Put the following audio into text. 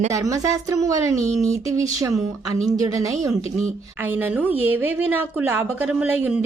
ధర్మశాస్త్రము వలని నీతి విషయము అనింద్యుడనై ఉంటిని. అయినను ఏవేవి నాకు లాభకరములై.